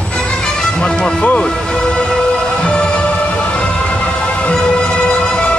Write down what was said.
Want more food?